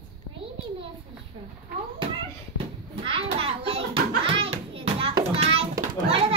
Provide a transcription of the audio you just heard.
Raining is for homework? I'm not letting my kids outside. What